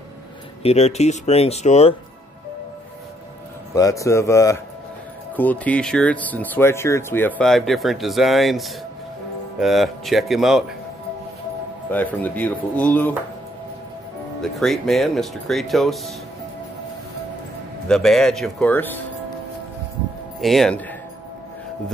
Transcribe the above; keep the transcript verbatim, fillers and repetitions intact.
Hit our Teespring store. Lots of uh, cool t-shirts and sweatshirts. We have five different designs. Uh, check him out. Buy from the beautiful Ulu, the Crate Man, Mister Kratos, the badge, of course, and